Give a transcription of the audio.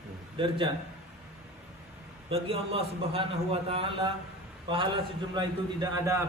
Darjat. Bagi Allah Subhanahu wa taala, pahala sejumlah itu tidak ada.